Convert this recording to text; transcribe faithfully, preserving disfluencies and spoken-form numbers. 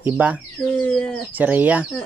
Iba? Si Rhea.